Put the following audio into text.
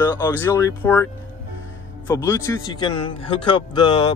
The auxiliary port for Bluetooth, you can hook up the